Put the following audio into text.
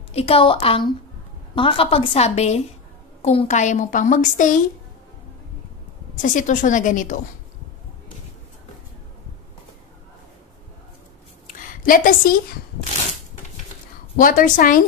Ikaw ang makakapagsabi kung kaya mo pang magstay sa sitwasyon na ganito. Let us see. Water sign.